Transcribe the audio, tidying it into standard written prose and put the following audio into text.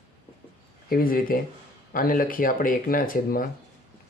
એવી જ રીતે આને લખીએ આપણે એકના છેદમાં.